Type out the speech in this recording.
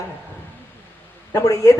நம்முடைய.